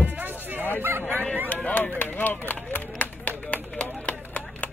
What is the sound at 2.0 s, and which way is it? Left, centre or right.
Run, left.